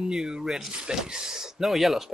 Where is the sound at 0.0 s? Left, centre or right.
Centre.